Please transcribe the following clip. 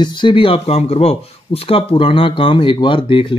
जिससे भी आप काम करवाओ उसका पुराना काम एक बार देख लें।